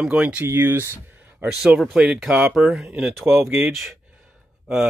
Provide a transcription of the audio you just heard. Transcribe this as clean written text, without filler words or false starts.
I'm going to use our silver plated copper in a 12 gauge.